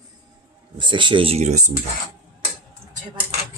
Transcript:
섹시해지기로 했습니다. 제발.